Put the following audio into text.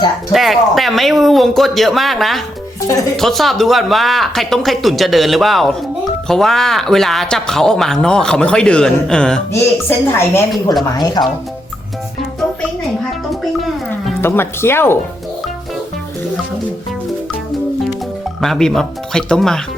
จะทดสอบ แต่ไม่วงกดเยอะมากนะ ทดสอบดูก่อนว่าไข่ต้มไข่ตุ๋นจะเดินหรือเปล่า เพราะว่าเวลาจับเขาออกมาข้างนอกเขาไม่ค่อยเดิน เออ นี่เส้นไทยแม่มีผลไม้ให้เขา ผักต้มไปไหนผักต้มไปไหน ต้มมาเที่ยว มาบีมเอาไข่ต้มมา